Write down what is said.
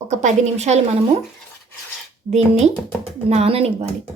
ఒక 10 నిమిషాలు మనము దీన్ని నాననివ్వాలి.